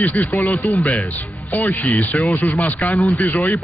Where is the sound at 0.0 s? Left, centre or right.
Left.